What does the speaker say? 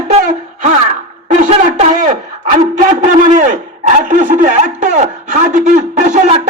हा special act आहे आणि त्याचप्रमाणे ॲट्रॉसिटी ॲक्ट हा देखील स्पेशल ॲक्ट.